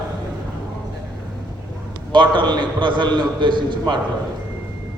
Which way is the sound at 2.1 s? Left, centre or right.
Right.